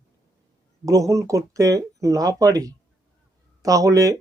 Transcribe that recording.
গ্রহণ করতে না পারি, তাহলে।